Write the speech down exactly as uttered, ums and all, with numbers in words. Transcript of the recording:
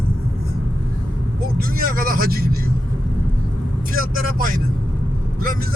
O dünya kadar hacı gidiyor. Fiyatlar hep aynı. Ulan biz